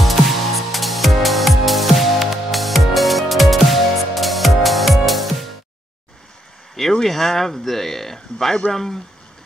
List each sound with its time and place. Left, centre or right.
0.0 s music: centre
6.8 s speech: centre